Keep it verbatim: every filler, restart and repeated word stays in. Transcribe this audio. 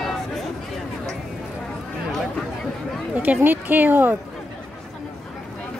Ik heb niet gehoord.